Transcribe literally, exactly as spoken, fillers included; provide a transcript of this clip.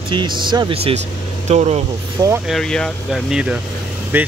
Services, total of four areas that need a basic.